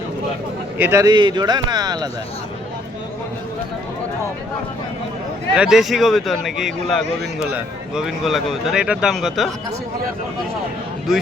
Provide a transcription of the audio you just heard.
এটারই জোড়া না আলাদা? এটা দেশি কবুতর নাকি গোলা? গোবিন গোলা, গোবিন গোলা কবুতর। এটার দাম কত?